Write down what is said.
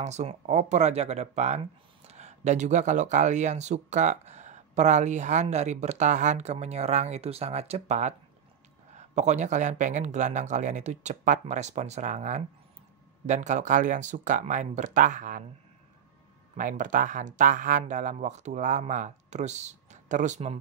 Langsung oper aja ke depan. Dan juga kalau kalian suka peralihan dari bertahan ke menyerang itu sangat cepat, pokoknya kalian pengen gelandang kalian itu cepat merespon serangan. Dan kalau kalian suka main bertahan, tahan dalam waktu lama, terus terus.